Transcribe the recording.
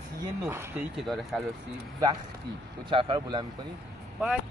یه نکته ای که داره خلاصی، وقتی دوچرخه رو بلند می‌کنی باید.